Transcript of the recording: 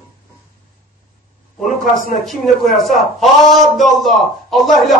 Onun karşısına kim ne koyarsa haddallah, Allah ile.